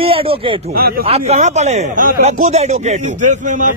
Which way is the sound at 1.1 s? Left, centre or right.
Right.